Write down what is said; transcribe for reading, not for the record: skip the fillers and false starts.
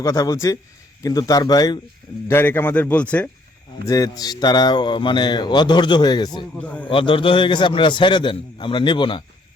কথা বলছি, কিন্তু তার ভাই ডাইরেক্ট আমাদের বলছে যে তারা মানে অধৈর্য হয়ে গেছে, অধৈর্য হয়ে গেছে, আপনারা ছেড়ে দেন, আমরা নিব না।